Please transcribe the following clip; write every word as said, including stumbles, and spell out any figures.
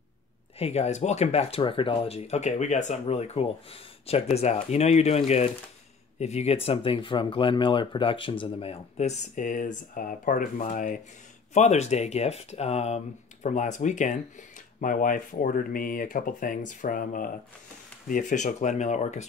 Hey guys, welcome back to Recordology. Okay, we got something really cool. Check this out. You know you're doing good if you get something from Glenn Miller Productions in the mail. This is uh, part of my Father's Day gift um, from last weekend. My wife ordered me a couple things from uh, the official Glenn Miller Orchestra.